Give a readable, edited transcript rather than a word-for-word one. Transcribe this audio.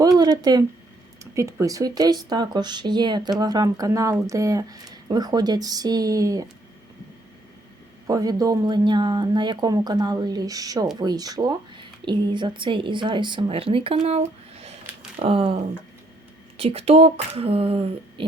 Спойлерити. Підписуйтесь, також є телеграм-канал, де виходять всі повідомлення, на якому каналі що вийшло, і за цей, і за СМРний канал. TikTok,